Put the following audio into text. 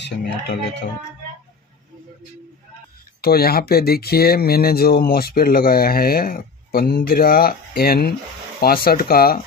मैं हटा लेता हूँ। तो यहाँ पे देखिए मैंने जो मॉसफेट लगाया है 15N65 का।